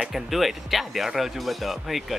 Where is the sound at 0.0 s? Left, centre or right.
Centre.